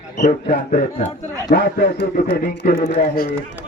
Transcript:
खूप छान प्रयत्न, मस्त अशी डिफेंडिंग केलेली आहे.